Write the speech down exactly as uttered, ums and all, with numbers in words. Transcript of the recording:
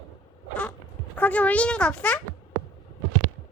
어? 거기 올리는 거 없어?